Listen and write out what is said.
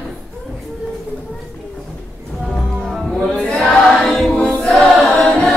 Mulți ani cu sănătate!